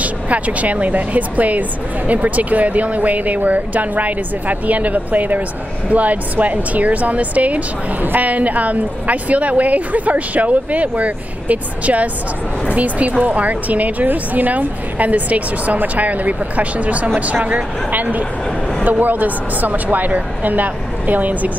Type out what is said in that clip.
Patrick Shanley, that his plays in particular, the only way they were done right is if at the end of a play there was blood, sweat, and tears on the stage. And I feel that way with our show a bit, where it's just these people aren't teenagers, you know, and the stakes are so much higher and the repercussions are so much stronger, and the world is so much wider, and that aliens exist.